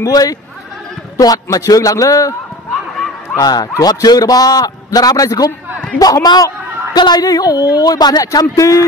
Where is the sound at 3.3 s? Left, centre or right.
Left.